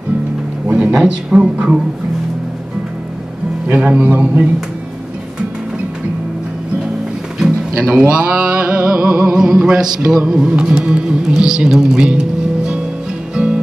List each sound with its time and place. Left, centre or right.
0.7 s a sound: right
0.9 s a man's voice: centre
3.7 s a man's voice: right
7.3 s a sound: centre
8.0 s a man's voice: right
13.3 s music: centre